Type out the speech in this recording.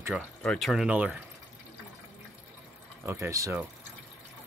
All right, turn another. Okay, so.